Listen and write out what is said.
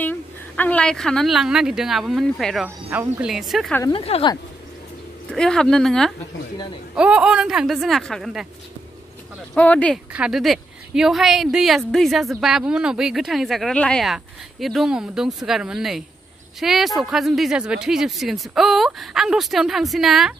आं लाइ खानानै लांनो नागिरदों आब'मोननिफ्राय। र' आब'मोनखौ लिंनो। सोर खागोन? नों खागोन? बेयाव हाबनो नोङो? अ नों थांदो, जोंहा खागोन दे। अ दे खादो दे। बेयावहाय दैया दै जाजोब्बाय आब'मोननाव। बै गोथाङै जाग्रा लाइया बेयो दङ, दंसोगारोमोन। नै सेस अखाजों दै जाजोब्बाय, थैजोबसिगोनसो। औ आं 10थायावनो थांसै ना।